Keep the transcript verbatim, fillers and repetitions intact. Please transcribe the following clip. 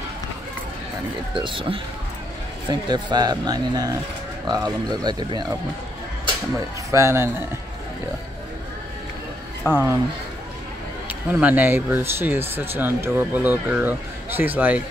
I'm gonna get this one. I think they're five ninety-nine. Well, all of them look like they're being open. How much? five ninety-nine. Yeah. Um, one of my neighbors, she is such an adorable little girl. She's like